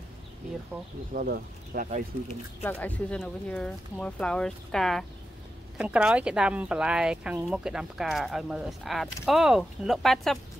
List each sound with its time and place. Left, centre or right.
1.1 s speech: right
2.6 s speech: centre